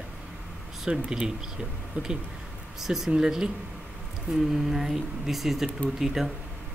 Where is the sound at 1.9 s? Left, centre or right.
Right.